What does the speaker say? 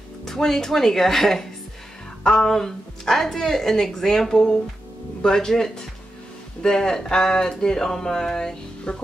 2020, guys. I did an example budget that I did on my